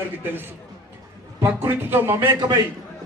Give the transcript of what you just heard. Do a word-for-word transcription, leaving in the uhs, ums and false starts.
తెలుసు. ప్రకృతితో మమేకమై.